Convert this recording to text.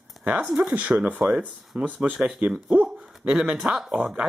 Ja, das sind wirklich schöne Foils. Muss ich recht geben. Ein Elementar. Oh, geil.